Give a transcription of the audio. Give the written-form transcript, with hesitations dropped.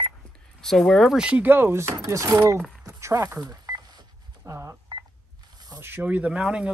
So wherever she goes, this will track her. I'll show you the mounting of